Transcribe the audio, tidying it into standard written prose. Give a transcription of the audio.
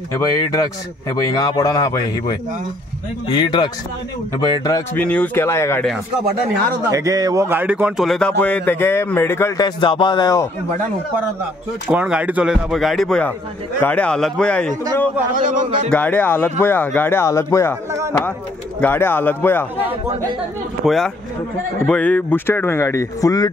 हे पळय ही ड्रग्स, हे पळय हिंगा पडोन आहा पळय, ही पळय ही ड्रग्स, हे पळय ड्रग्स बीन यूज केला ह्या गाडयांक. हेगे वो गाडी कोण चलयता पळय तेगे मेडिकल टेस्ट जावपा जायो. कोण गाडी चलयता पळय, गाडी पळया, गाडी हालत पळया, ही गाडी हालत पळया, गाडी हालत पळया, हा गाडी हालत पळया, पळया पळय ही बुस्टेड पळय गाडी फुल.